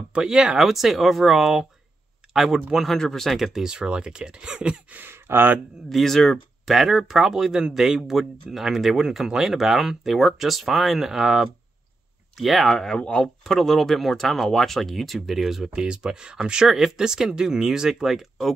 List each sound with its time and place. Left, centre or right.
0.1 s speech: centre
3.6 s speech: centre
4.9 s speech: right
5.9 s speech: centre
12.7 s speech: centre
15.8 s speech: centre